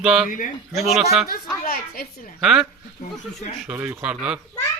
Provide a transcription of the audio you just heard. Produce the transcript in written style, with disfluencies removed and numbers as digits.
Da limonata. Sprite hepsine. He? Şöyle yukarıdan.